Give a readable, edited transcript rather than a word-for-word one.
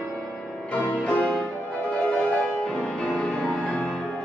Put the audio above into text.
(no speech)